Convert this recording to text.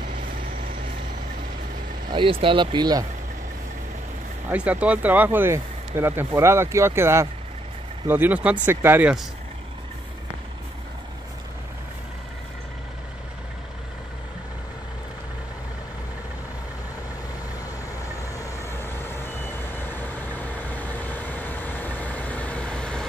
Ahí está la pila. Ahí está todo el trabajo de la temporada. Aquí va a quedar. Lo de unas cuantas hectáreas.